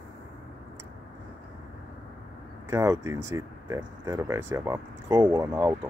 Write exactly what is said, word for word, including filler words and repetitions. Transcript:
Käytin sitten, terveisiä vaan Kouvolan auto.